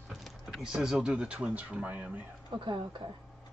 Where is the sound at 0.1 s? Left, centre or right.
Centre.